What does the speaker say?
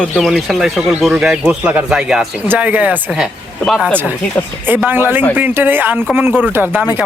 14 মণ ইনশাল্লাহ এই সকল গরুর গায়ে গোস লাগার জায়গা আছে। জায়গায় আছে। হ্যাঁ, তো বাচ্চা গরু, ঠিক আছে। এই বাংলা লিঙ্ক প্রিন্টের এই আনকমন গরুটার দামে কেমন?